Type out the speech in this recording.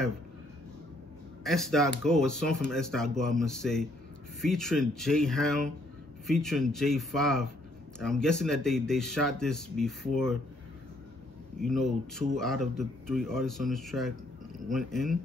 S.Go, a song from S.Go, I must say, featuring Jhound, featuring J5. I'm guessing that they shot this before, you know, two out of the three artists on this track went in.